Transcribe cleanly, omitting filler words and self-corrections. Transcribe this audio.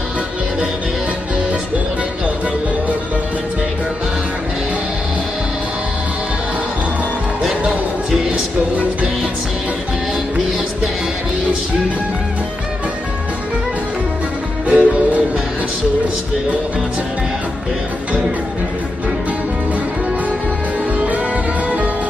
Living in this world, you know the Lord gonna take her by her hand. And old Jesco's dancing in his daddy's shoes. Little old Hassel still hunting out them.